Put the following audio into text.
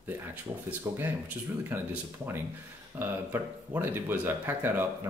the actual physical game, which is really kind of disappointing. But what I did was I packed that up and I